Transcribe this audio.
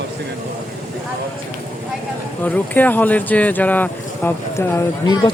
রোকেয়া হলের যে যারা নির্বাচন।